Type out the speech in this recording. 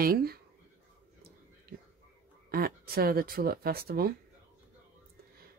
At the Tulip Festival.